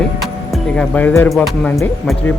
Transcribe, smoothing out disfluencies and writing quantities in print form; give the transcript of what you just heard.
ఇక బయలుదేరిపోతుందండి.